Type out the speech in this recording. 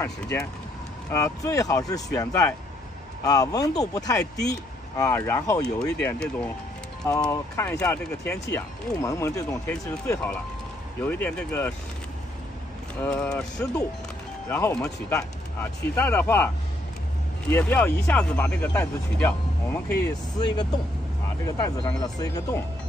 时间，最好是选在温度不太低啊，然后有一点这种，看一下这个天气啊，雾蒙蒙这种天气是最好了，有一点这个湿度，然后我们取袋啊，取袋的话，也不要一下子把这个袋子取掉，我们可以撕一个洞啊，这个袋子上给它撕一个洞。